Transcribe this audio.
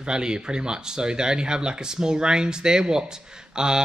Value pretty much. So they only have like a small range there what